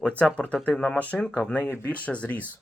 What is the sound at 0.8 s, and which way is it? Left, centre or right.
Speech, left.